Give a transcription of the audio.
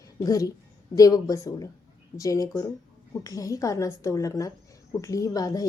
घरी देवक बसवलं, जेणेकरून कुठल्याही कारणास्तव लग्नात कुठलीही बाधा.